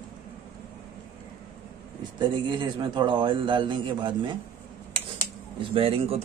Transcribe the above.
इस तरीके से इसमें थोड़ा ऑयल डालने के बाद में इस बेयरिंग को।